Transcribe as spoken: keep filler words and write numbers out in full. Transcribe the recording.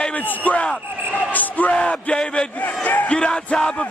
David, scrap! Scrap, David! Get on top of